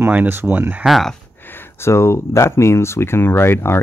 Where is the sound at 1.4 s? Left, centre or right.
Left.